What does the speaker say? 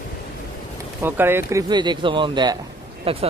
ここからゆっくり増えていくと思うんで、たくさん。